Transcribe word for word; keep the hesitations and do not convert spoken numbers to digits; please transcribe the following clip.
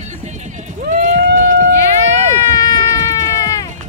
Yeah!